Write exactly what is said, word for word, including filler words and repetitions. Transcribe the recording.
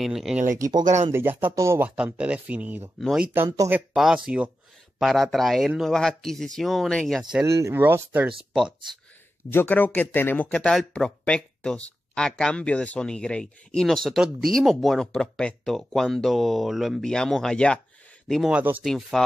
En el equipo grande ya está todo bastante definido. No hay tantos espacios para traer nuevas adquisiciones y hacer roster spots. Yo creo que tenemos que traer prospectos a cambio de Sonny Gray. Y nosotros dimos buenos prospectos cuando lo enviamos allá. Dimos a Dustin.